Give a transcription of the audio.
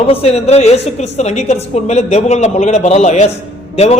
ಭರವಸೆ ಏನಂದ್ರೆ, ಯೇಸು ಕ್ರಿಸ್ತನ ಅಂಗೀಕರಿಸಿಕೊಂಡ್ಮೇಲೆ ದೆವ್ವಗಳು ನಮ್ಮ ಒಳಗಡೆ ಬರಲ್ಲ. ಎಸ್, ದೆವ್ವಗಳು.